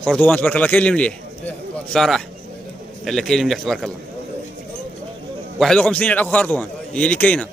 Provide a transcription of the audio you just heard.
خردوان تبارك الله كاين اللي مليح صراحة، لا كاين اللي مليح تبارك الله. 51 على اخو خردوان هي اللي كاينه.